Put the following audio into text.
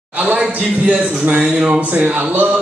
I like GPSs, man, you know what I'm saying? I love